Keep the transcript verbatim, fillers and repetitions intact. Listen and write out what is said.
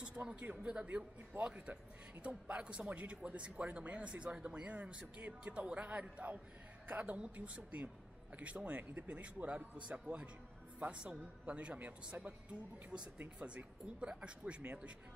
Se torna o quê? Um verdadeiro hipócrita. Então para com essa modinha de acordar cinco horas da manhã, seis horas da manhã, não sei o quê, porque tá horário e tal. Cada um tem o seu tempo. A questão é, independente do horário que você acorde, faça um planejamento, saiba tudo o que você tem que fazer, cumpra as suas metas.